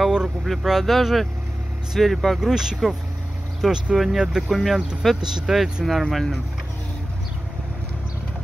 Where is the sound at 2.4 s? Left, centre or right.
Centre.